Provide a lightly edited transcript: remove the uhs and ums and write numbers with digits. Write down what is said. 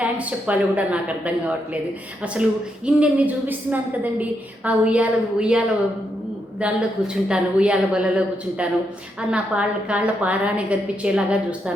Thanks చెప్పాలో కూడా నాకు అర్థం కావట్లేదు. అసలు ఇన్నెన్ని చూపిస్తున్నాను కదండి. ఆ ఉయ్యాల దానిలో కూర్చుంటాను, ఉయ్యాల బల్లలో కూర్చుంటాను, నా కాళ్ళ పారాణి కనిపించేలాగా చూస్తాను.